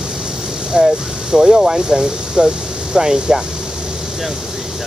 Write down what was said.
左右完成各算一下。这样子是一下。